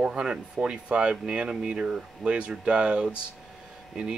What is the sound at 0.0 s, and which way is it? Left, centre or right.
Speech, centre.